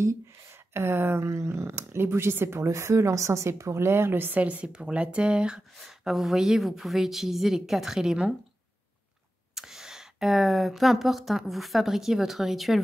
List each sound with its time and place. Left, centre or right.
0.7 s speech: right
4.4 s a woman's voice: right
5.8 s speech: centre
9.6 s speech: centre